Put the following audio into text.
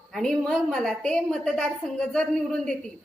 आणि मग मला ते मतदारसंघ जर निवडून देतील.